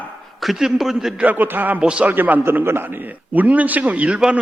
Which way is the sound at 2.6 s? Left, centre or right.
Right.